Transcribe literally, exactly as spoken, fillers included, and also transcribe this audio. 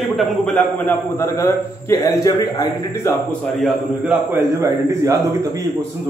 बेटा अपन को पहले आपको मैंने आपको बता रखा था कि एल्जेब्रिक आइडेंटिटीज आपको सारी याद होनी, अगर आपको एल्जेब्रिक आइडेंटिटीज याद होगी तभी ये क्वेश्चन।